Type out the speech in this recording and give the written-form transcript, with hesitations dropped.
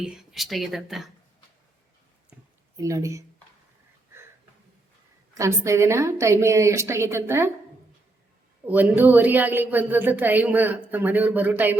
ಎಷ್ಟಾಗೈತೆ ಅಂತ ಇಲ್ಲಿ ನೋಡಿ, ಕಾಣಿಸ್ತಾ ಇದೆನಾ? ಟೈಮ್ ಎಷ್ಟಾಗೈತೆ ಅಂತ? 1:30 ಆಗ್ಲಿಕ್ಕೆ ಬಂದದ ಟೈಮ್. ನಮ್ಮ ಮನೆಯವ್ರು ಬರೋ ಟೈಮ್.